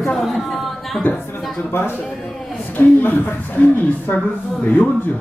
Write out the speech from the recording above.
からね、だってすみません、ちょっとバラしちゃったけど。月に1作ずつで48。